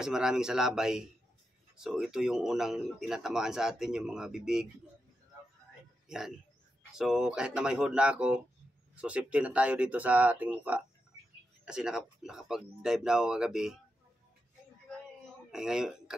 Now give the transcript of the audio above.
Kasi maraming salabay. So ito yung unang tinatamaan sa atin, yung mga bibig. Yan. So kahit na may hood na ako, so safety na tayo dito sa ating muka. Kasi nakapag-dive na ako kagabi. Ay, ngayon,